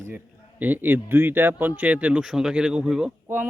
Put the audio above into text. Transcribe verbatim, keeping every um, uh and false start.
এ- এই দুইটা পঞ্চায়েতের লোক সংখ্যা কিরকম হইব? কম।